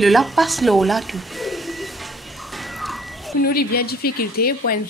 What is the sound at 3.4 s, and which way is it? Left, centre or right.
A man's voice, left.